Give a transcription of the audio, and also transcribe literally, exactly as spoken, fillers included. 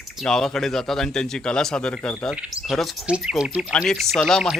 गावाकडे जातात आणि त्यांची कला सादर करतात. खरंच खूप कौतुक आणि एक सलाम आहे.